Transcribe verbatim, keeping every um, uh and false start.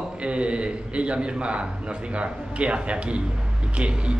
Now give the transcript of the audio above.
Eh, ella misma nos diga qué hace aquí y qué, y,